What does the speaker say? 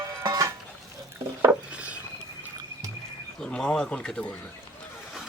তোর মাও এখন খেতে বসবে।